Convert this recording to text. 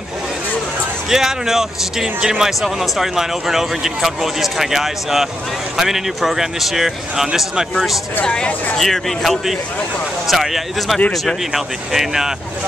Yeah, I don't know. Just getting myself on the starting line over and over and getting comfortable with these kind of guys. I'm in a new program this year. This is my first year being healthy. Sorry, yeah, this is my first year being healthy, and.